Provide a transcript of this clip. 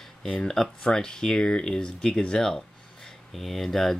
And up front here is Gigazell. And